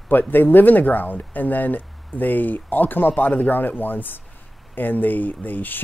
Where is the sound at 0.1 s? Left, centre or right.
Left.